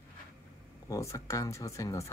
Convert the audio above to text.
大阪環状線の。